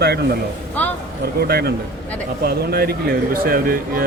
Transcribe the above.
ആയിട്ടുണ്ടല്ലോ, workout ആയിട്ടുണ്ട്. അപ്പൊ അതുകൊണ്ടായിരിക്കില്ലേ ഒരു പക്ഷേ അവര്